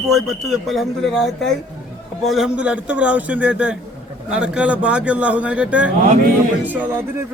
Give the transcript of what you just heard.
പോയി പറ്റത് ഇപ്പോൾ അൽഹംദുലില്ലാ റാഹത്തായി. അപ്പോൾ അൽഹംദുലില്ലാ അടുത്ത പ്രാവശ്യം എന്ത് ചെയ്യട്ടെ, നടക്കാനുള്ള ഭാഗ്യം അല്ലാഹു നൽകട്ടെ. അപ്പോൾ ഇൻഷാ അല്ലാഹ് അതിന്.